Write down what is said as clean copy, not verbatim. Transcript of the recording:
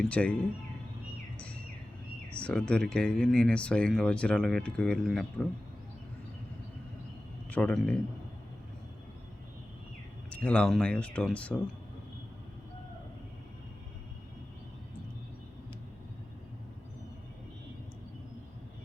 లభించాయి. సో దొరికాయి. నేనే స్వయంగా వజ్రాల వేటకు వెళ్ళినప్పుడు చూడండి ఎలా ఉన్నాయో స్టోన్స్.